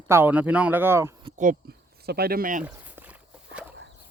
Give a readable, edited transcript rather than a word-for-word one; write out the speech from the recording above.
เต่านะพี่น้องแล้วก็กบสไปเดอร์แมน